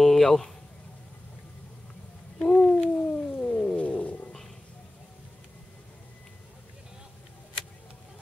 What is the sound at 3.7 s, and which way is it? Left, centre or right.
Wild animals, left.